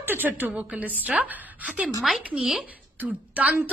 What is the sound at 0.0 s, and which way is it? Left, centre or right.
Speech, right.